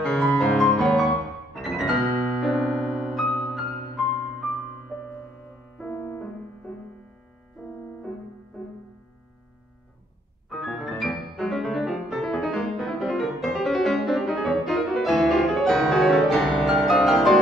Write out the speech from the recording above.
(no speech)